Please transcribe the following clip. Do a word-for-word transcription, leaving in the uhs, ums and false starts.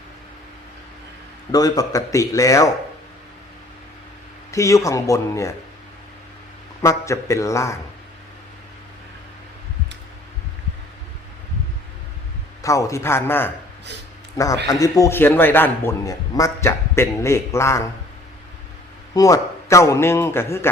โดยปกติแล้ว ที่อยู่ข้างบนเนี่ย มักจะเป็นล่าง เท่าที่ผ่านมานะครับ อันที่ปูเขียนไว้ด้านบนเนี่ย มักจะเป็นเลขล่าง งวดเก้าหนึ่งก็คือกัน